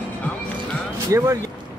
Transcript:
یه بار.